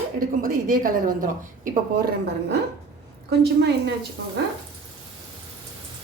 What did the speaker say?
எடுக்கும்போது இதே கலர் வந்துடும். இப்போ போடுறேன் பாருங்கள். கொஞ்சமாக எண்ணெய் வச்சுக்கோங்க.